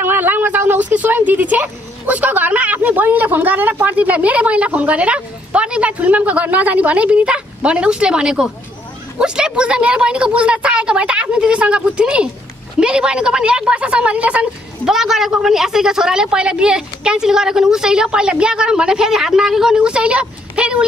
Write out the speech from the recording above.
उहाँ लामा चौकमा उसकी स्वयं दिदी छे, उसको घरमा आफ्नै बहिनीले फोन गरेर प्रदीपलाई, मेरै बहिनीलाई फोन गरेर प्रदीपलाई ठुलीमामको घर नजाने भने विनिता भनेर उसले भनेको। उसले बुझ्न, मेरो बहिनीको बुझ्न चाहेको भए त आफ्नो दिदीसँग बुझ्थ्यो नि। मेरी बहिनीको पनि एक वर्षसम्म रिलेसन ब्लक गरेको पनि यसैको छोराले पहिला बिहे क्यान्सल गरेको नि उसैले, पहिला बिहा गरौँ भने फेरि हात मागेको नि उसैले, फेरि।